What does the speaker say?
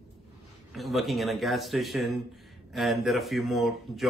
Working in a gas station, and there are a few more jobs.